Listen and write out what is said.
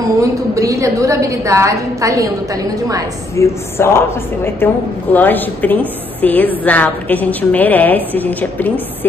Muito, brilha, durabilidade, tá lindo demais. Viu só? Você vai ter um gloss de princesa, porque a gente merece, a gente é princesa.